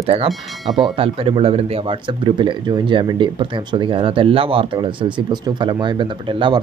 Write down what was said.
കൊടുത്തേക്കാം. അപ്പോൾ താല്പര്യമുള്ളവരെന്ത് ചെയ്യുക, വാട്സപ്പ് ഗ്രൂപ്പിൽ ജോയിൻ ചെയ്യാൻ വേണ്ടി പ്രത്യേകം ശ്രദ്ധിക്കുക. അതിനകത്ത് എല്ലാ വാർത്തകളും SSLC +2 ഫലവുമായി ബന്ധപ്പെട്ട എല്ലാ